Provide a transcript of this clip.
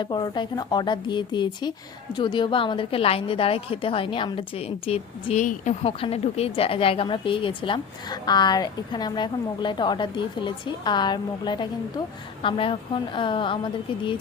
পরোটা এখানে অর্ডার দিয়ে দিয়েছি। যদিও বা আমাদেরকে লাইন দিয়ে দাঁড়ায় খেতে হয়নি, আমরা যেই ওখানে ঢুকেই জায়গা আমরা পেয়ে গেছিলাম। আর এখানে আমরা এখন মোগলাইটা অর্ডার দিয়ে ফেলেছি। আর মোগলাইটা কিন্তু আমরা এখন আমাদেরকে দিয়ে।